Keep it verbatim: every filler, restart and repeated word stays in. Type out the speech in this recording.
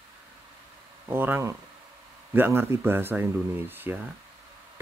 Orang nggak ngerti bahasa Indonesia.